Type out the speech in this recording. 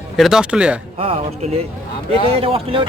এটা তো অস্ট্রেলিয়া। হ্যাঁ, অস্ট্রেলিয়া। এটা অস্ট্রেলিয়া।